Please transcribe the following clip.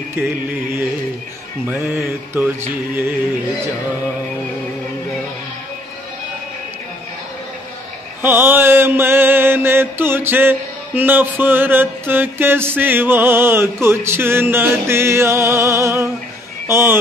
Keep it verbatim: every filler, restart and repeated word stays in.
के लिए मैं तो जिए जाऊंगा। हाय मैंने तुझे नफरत के सिवा कुछ न दिया। और।